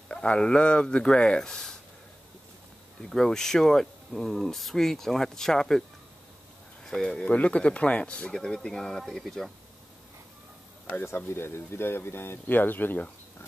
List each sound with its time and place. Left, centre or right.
0.1 s speech: centre
3.1 s speech: centre
7.2 s speech: left; by 9.5 s centre
11.1 s speech: left